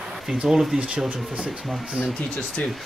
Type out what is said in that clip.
Feeds all of these children for 6 months. And then teachers too.